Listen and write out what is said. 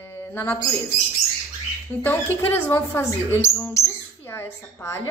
na natureza. Então, o que que eles vão fazer? Eles vão desfiar essa palha.